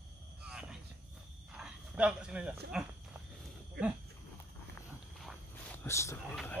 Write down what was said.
Udah, ke sini aja. Astagfirullah.